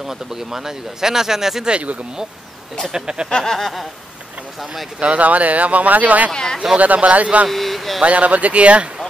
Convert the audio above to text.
Atau bagaimana juga. Saya nasihat-nasihatin saya juga gemuk. Sama-sama ya kita. Sama-sama deh. Ya, Bang, makasih Bang ya. Semoga tambah laris Bang. Banyak dapat rezeki ya.